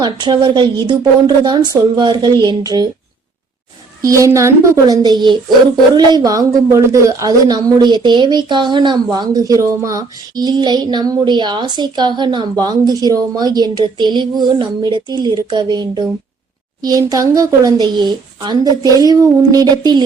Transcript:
மற்றவர்கள் இது போன்றுதான் சொல்வார்கள் என்று. என் அன்பு குழந்தையே, ஒரு பொருளை வாங்கும் பொழுது அது நம்முடைய தேவைக்காக நாம் வாங்குகிறோமா, இல்லை நம்முடைய ஆசைக்காக நாம் வாங்குகிறோமா என்ற தெளிவு நம்மிடத்தில் இருக்க வேண்டும். என் தங்க குழந்தையே, அந்த தெளிவு உன்னிடத்தில்.